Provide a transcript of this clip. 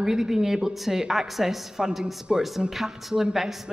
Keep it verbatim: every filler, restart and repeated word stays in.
Really being able to access funding supports some capital investment.